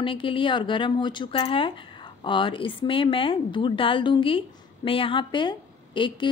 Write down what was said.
होने के लिए और गर्म हो चुका है और इसमें मैं दूध डाल दूंगी। मैं यहाँ पे 1 के।